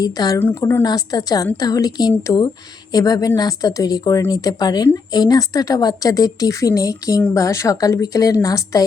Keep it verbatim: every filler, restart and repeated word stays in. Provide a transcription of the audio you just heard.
দারুণ কোনো নাস্তা চান, তাহলে কিন্তু এভাবে নাস্তা তৈরি করে নিতে পারেন। এই নাস্তাটা বাচ্চাদের টিফিনে কিংবা সকাল বিকেলের নাস্তায়।